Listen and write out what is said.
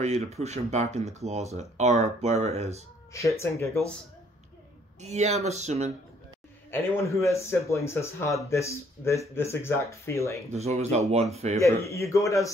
You to push him back in the closet, or wherever it is. Shits and giggles. Yeah, I'm assuming. Anyone who has siblings has had this exact feeling. There's always that one favorite. Yeah, you go down.